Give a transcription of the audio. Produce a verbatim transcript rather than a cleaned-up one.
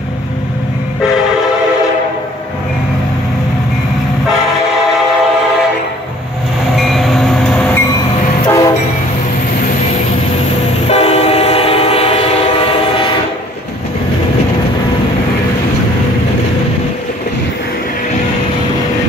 (no speech)